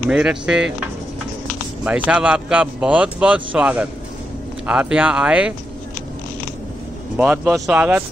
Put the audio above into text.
मेरठ से भाई साहब आपका बहुत बहुत स्वागत, आप यहाँ आए, बहुत बहुत स्वागत।